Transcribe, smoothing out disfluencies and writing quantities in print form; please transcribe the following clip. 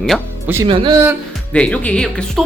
보시면은 네, 여기 이렇게 수도.